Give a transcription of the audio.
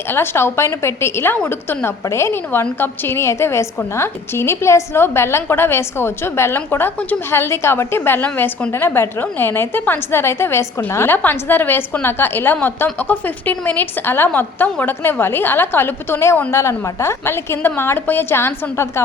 అలా స్టవ్ పైన పెట్టి ఇలా ఉడుకుతున్నప్పుడే నేను 1 కప్ చీనీ అయితే వేసుకున్నా. చీనీ ప్లేస్ లో బెల్లం కూడా వేసుకోవచ్చు. బెల్లం కూడా కొంచెం హెల్దీ కాబట్టి బెల్లం వేసుకుంటేనే బెటర్. నేనైతే పంచదార అయితే వేసుకున్నా. ఇలా పంచదార వేసుకున్నాక ఇలా మొత్తం ఒక 15 మినిట్స్ అలా మొత్తం ఉడకనివ్వాలి. అలా కలుపుతూనే ఉండాలన్నమాట. మళ్ళీ కింద మాడిపోయే ఛాన్స్ ఉంటుంది.